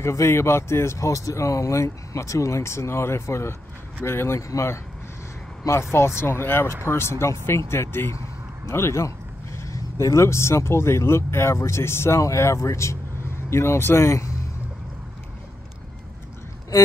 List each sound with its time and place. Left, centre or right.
0.0 s speech: left
14.0 s speech: left